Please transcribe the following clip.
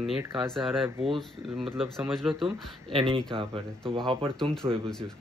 Net कहाँ से आ रहा है वो मतलब समझ लो तुम एनिमी कहाँ पर है, तो वहाँ पर तुम थ्रोएबल्स यूज़।